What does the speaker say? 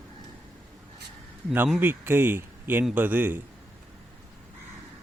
நம்பிக்கை என்பது.